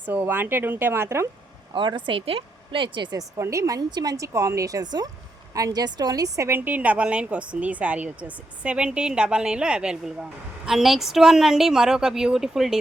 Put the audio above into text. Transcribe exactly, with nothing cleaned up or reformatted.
So wanted ఉంటే మాత్రం orders అయితే ప్లేస్ చేసేసుకోండి. మంచి మంచి combinations and just only seventeen double నైన్కి వస్తుంది ఈ శారీ వచ్చేసి. సెవెంటీన్ డబల్ నైన్లో అవైలబుల్గా ఉంది. And next one అండి, మరొక బ్యూటిఫుల్.